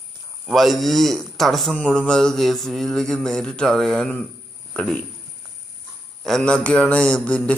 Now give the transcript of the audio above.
വൈദ്യുതി തടസ്സം കൂടുമ്പോൾ അത് KSEBയിലേക്ക് നേരിട്ട് അറിയാനും കഴിയും എന്നൊക്കെയാണ് ഇതിന്റെ.